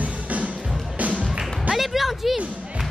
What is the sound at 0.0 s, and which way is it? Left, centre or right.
Music, right.